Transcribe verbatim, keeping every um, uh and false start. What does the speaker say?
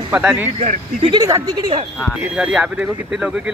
पता नहीं। तिकीट घर, तिकीट घर। हाँ, टिकट घर। यहाँ पे देखो कितने लोगों की।